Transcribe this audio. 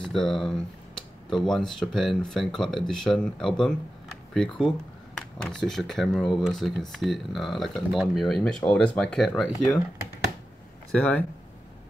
The Once Japan Fan Club Edition album. Pretty cool. I'll switch the camera over so you can see it in like a non-mirror image. Oh, that's my cat right here. Say hi.